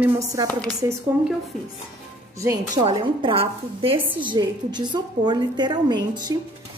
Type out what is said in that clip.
Vou mostrar pra vocês como que eu fiz. Gente, olha, é um prato desse jeito, de isopor, literalmente.